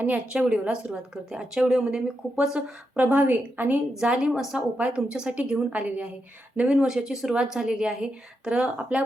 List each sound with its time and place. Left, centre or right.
0.0 s speech: centre
2.9 s a woman's voice: right
4.3 s a woman's voice: centre